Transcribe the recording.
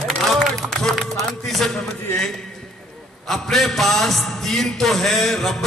आप थोड़ी शांति से समझिए, अपने पास तीन तो है रबर।